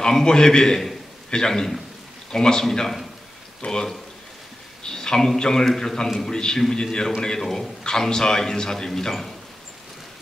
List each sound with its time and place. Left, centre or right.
0.0 s a man's voice: centre
3.6 s speech: left
4.8 s a man's voice: centre
6.3 s a man's voice: centre